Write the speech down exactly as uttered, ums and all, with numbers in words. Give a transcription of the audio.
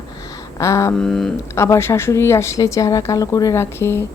আবার শাশুড়ি আসলে চেহারা কালো করে রাখে।